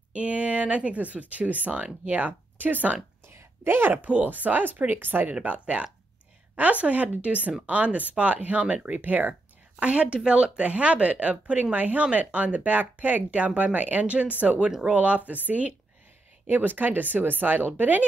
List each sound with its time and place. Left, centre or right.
0.1 s speech: right
2.5 s speech: right
3.3 s a sound: right
4.0 s speech: right
5.3 s speech: right
9.0 s speech: right
9.8 s speech: right
16.4 s speech: right